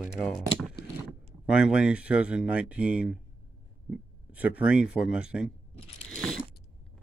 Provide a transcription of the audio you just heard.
At all. Ryan Blaney's chosen 19 Supreme Ford Mustang.